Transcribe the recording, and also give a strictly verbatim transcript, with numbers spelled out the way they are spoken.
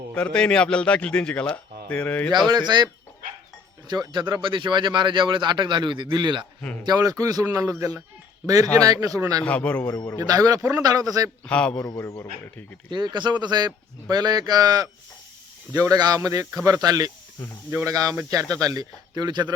तर त्यांनी आपल्याला दाखल त्यांची कला. तर येत असते. ज्यावेळेस साहेब शिव- छत्रपती शिवाजी महाराज ज्यावेळेस अटक झाली होती दिल्लीला, त्यावेळेस कोणी सोडून आणलं होतं त्यांना? बहिर्जी नायकने सोडून आणलं. हा, बरोबर आहे, बरोबर. ते दहावीला पूर्ण धाड होता साहेब. हा, बरोबर आहे, बरोबर आहे. ठीक आहे, ठीक ते कसं होतं साहेब, पहिलं एक अं, जेवढ्या गावामध्ये खबर चालली, जेवढ्या गावामध्ये चर्चा चालली, तेवढी छत्र.